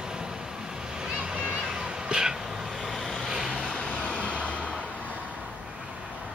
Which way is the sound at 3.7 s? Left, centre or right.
Left.